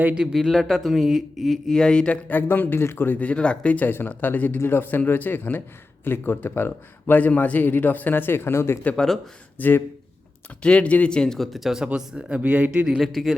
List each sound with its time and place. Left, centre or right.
0.4 s speech: centre
1.7 s speech: centre
2.2 s a man's voice: left
3.2 s speech: left
3.8 s a man's voice: left
9.6 s a man's voice: left
10.6 s speech: left
11.5 s speech: centre
11.9 s speech: right
13.0 s speech: centre